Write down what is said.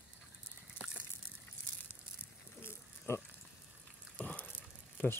Tässä.